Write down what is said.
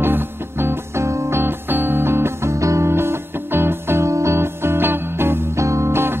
(no speech)